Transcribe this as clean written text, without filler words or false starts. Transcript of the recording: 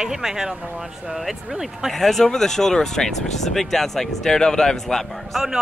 I hit my head on the launch though. It's really punchy. It has over-the-shoulder restraints, which is a big downside because Daredevil Dive is lap bars. Oh no,